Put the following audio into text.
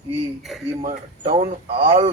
ఈ town all.